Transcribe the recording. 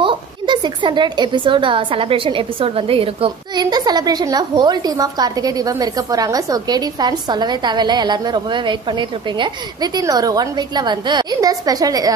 இந்த 600 episode celebration episode வந்து இருக்கும். ஸோ இந்த செலிப்ரேஷன்ல whole team of Karthigai Deepam இருக்க போறாங்க. ஸோ கேடி ஃபேன்ஸ் சொல்லவே தேவையில்லை, எல்லாருமே ரொம்பவே வெயிட் பண்ணிட்டு இருப்பீங்க. வித்தின் ஒரு 1 வீக்ல வந்து இந்த ஸ்பெஷல்